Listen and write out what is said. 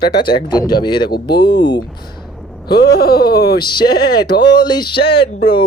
Touch, একজন যাবে। এ দেখো, বুম, ও shit, holy shit bro.